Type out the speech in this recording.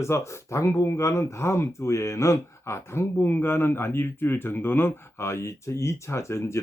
그래서 당분간은 다음 주에는 당분간은 한 일주일 정도는 2차 전지.